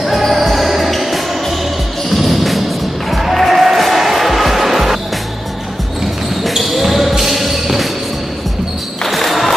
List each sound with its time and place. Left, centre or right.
0.0 s music: centre
6.4 s basketball bounce: centre
9.0 s a sound: centre